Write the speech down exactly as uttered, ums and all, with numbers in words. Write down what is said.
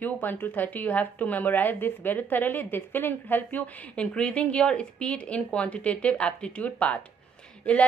one to thirty. You have to memorize this very thoroughly. This will help you increasing your speed in quantitative aptitude part.